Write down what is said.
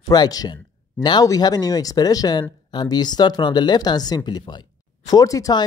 Fraction. Now we have a new expression and we start from the left and simplify. 40 times.